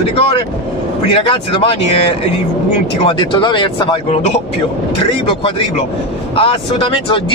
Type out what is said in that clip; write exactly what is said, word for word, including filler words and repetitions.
Di core. Quindi ragazzi, domani eh, i punti, come ha detto D'Aversa, valgono doppio, triplo, quadriplo. Assolutamente sono.